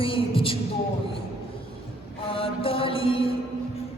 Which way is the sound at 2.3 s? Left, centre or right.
Left.